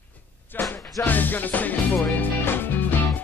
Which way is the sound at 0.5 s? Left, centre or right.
Left.